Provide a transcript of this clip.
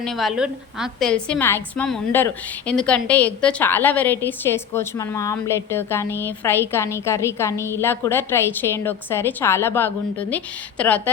వాళ్ళు నాకు తెలిసి మ్యాక్సిమం ఉండరు. ఎందుకంటే ఎగ్తో చాలా వెరైటీస్ చేసుకోవచ్చు మనం. ఆమ్లెట్ కానీ, ఫ్రై కానీ, కర్రీ కానీ ఇలా కూడా ట్రై చేయండి ఒకసారి, చాలా బాగుంటుంది. తర్వాత.